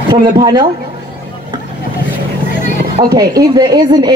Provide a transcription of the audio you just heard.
From the panel? Okay, if there isn't